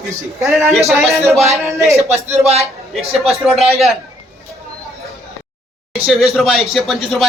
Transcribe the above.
135 रुपये, 135 रुपये, 135 रुपये ड्रॅगन. 120 रुपये, 125 रुपये.